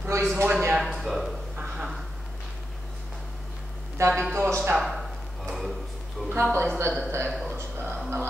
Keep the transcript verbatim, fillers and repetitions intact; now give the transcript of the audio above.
Proizvodnja? Da. Aha. Da bi to šta? A, to bi... Kako izgleda ta ekološka ambalaža?